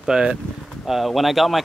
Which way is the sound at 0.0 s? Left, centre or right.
Centre.